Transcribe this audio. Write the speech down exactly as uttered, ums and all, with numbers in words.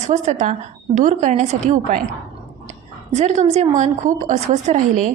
अस्वस्थता दूर करण्यासाठी उपाय. जर तुमचे मन खूप अस्वस्थ राहिले.